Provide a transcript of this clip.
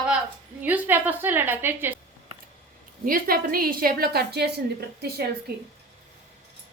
News పేపర్స్తో ఇలా decorate చేసి, news పేపర్ని ఈ షేప్లో కట్ చేసింది ప్రతి షెల్ఫ్కి.